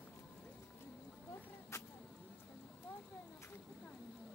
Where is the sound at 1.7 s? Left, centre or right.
Left.